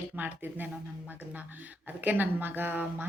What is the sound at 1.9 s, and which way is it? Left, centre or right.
A woman's voice, right.